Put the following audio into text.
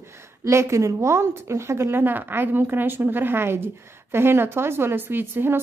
لكن ال want الحاجة اللي أنا عادي ممكن أعيش من غيرها عادي. فهنا toys ولا sweets؟ هنا.